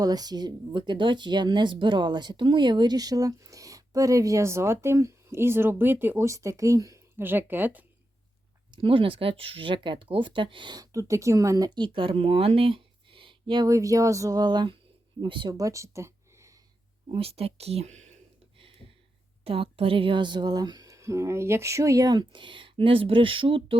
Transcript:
І викидати я не збиралася. Тому я вирішила перев'язати і зробити ось такий жакет. Можна сказати, що жакет, кофта. Тут такі в мене і кармани я вив'язувала. Ось, бачите, ось такі. Так, перев'язувала. Якщо я не збрешу, то